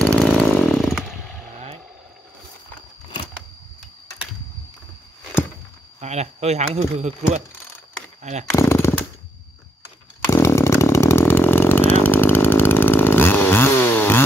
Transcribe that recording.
Đấy. Lại này, hơi hắng hực hực hực luôn. Lại này.